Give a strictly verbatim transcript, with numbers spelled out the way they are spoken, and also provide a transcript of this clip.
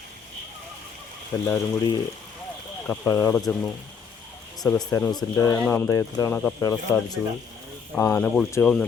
എല്ലാവരും കൂടി കപ്പേള അവിടെ ചെന്നു. സെബസ്ത്യാനോസിന്റെ നാമധേയത്തിലാണ് ആ കപ്പേള സ്ഥാപിച്ചത്. ആന പൊളിച്ച് കളഞ്ഞ.